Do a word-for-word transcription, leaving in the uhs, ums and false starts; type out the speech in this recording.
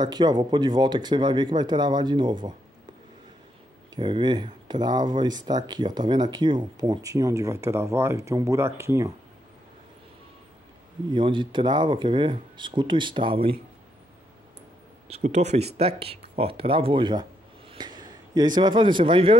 Aqui, ó, vou pôr de volta que você vai ver que vai travar de novo, ó. Quer ver? Trava está aqui, ó. Tá vendo aqui o pontinho onde vai travar? Ele tem um buraquinho, ó. E onde trava, quer ver? Escuta o estalo, hein? Escutou? Fez tec? Ó, travou já. E aí você vai fazer, você vai inverter.